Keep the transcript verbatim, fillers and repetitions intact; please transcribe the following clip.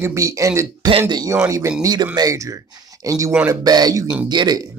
Can be independent. You don't even need a major. And you want a bag, you can get it.